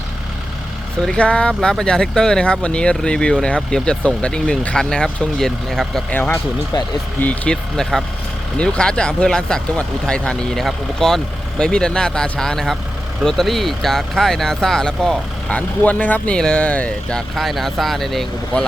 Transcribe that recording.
สวัสดีครับร้านปัญญาแทรกเตอร์นะครับวันนี้รีวิวนะครับเตรียมจะส่งกันอีกหนึ่งคันนะครับช่วงเย็นนะครับกับ L5018 SP Kit นะครับวันนี้ลูกค้าจากอำเภอลานสักจังหวัดอุทัยธานีนะครับอุปกรณ์ใบมีดด้านหน้าตาช้างนะครับโรตารี่จากค่ายนาซาแล้วก็ผานพวนนะครับนี่เลยจากค่ายนาซานั่นเองอุปกรณ์